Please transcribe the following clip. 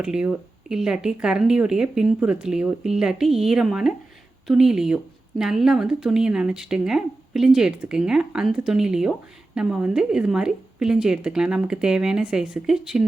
இல்லாட்டி கரண்டியோடைய பின்புறத்துலேயோ இல்லாட்டி ஈரமான துணியிலையோ நல்லா வந்து துணியை நனைச்சிட்டுங்க பிழிஞ்சு எடுத்துக்கோங்க. அந்த துணிலேயோ நம்ம வந்து இது மாதிரி பிழிஞ்சு எடுத்துக்கலாம். நமக்கு தேவையான சைஸுக்கு சின்ன.